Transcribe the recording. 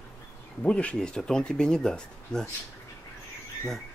Будешь есть, а то он тебе не даст. На. На.